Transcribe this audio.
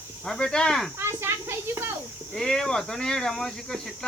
હા બેટા. આ શાક થઈ ગયું કહું. એ વાંધો નહીં, હેડ, આમાં શીખર કેટલા.